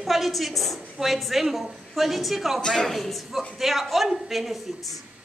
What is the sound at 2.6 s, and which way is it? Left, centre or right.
Speech, centre.